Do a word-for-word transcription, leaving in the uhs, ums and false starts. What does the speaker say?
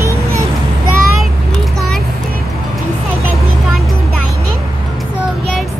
Is that we can't sit inside, like we can't do dine in. So we are.